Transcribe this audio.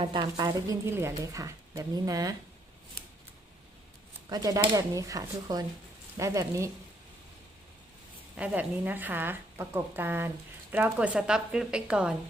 ตามปลายริบบิ้นที่เหลือเลยค่ะ แบบนี้นะ ก็จะได้แบบนี้ค่ะทุกคน ได้แบบนี้ ได้แบบนี้นะคะ ประกบกันเรากด stop คลิปไปก่อน